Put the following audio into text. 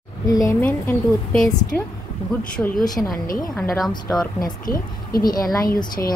Lemon and toothpaste good solution అండి under arms డార్క్నెస్కి. ఇది ఎలా యూజ్ చేయాలి?